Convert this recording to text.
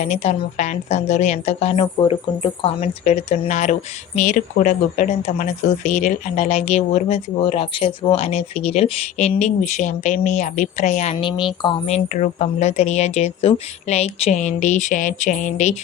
తమ ఫ్యాన్స్ అందరూ ఎంతగానో కోరుకుంటూ కామెంట్స్ పెడుతున్నారు. మీరు కూడా గుప్పెడంత మనసు సీరియల్ అండ్ అలాగే ఊర్వశివో రాక్షసివో అనే సీరియల్ ఎండింగ్ విషయంపై మీ అభిప్రాయాన్ని మీ కామెంట్ రూపంలో తెలియజేస్తూ లైక్ చేయండి, షేర్ చేయండి.